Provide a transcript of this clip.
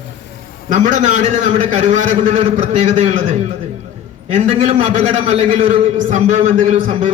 നമ്മുടെ നാടിന്, നമ്മുടെ കരുവാരക്കുണ്ടിന് ഒരു പ്രത്യേകതയുള്ളത്, എന്തെങ്കിലും അപകടം അല്ലെങ്കിൽ ഒരു സംഭവം എന്തെങ്കിലും.